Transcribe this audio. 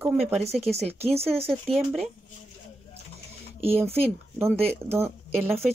Me parece que es el 15 de septiembre. Y en fin, en la fecha.